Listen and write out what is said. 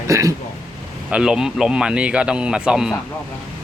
แล้วล้มมานี่ก็ต้องมาซ่อม สามรอบแล้ว